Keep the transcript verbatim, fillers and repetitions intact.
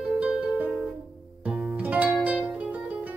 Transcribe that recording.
(no speech)